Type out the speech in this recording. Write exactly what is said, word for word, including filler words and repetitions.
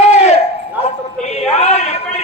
நீ யார், எப்படி?